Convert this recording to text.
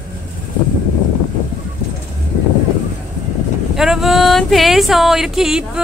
여러분, 배에서 이렇게 이쁜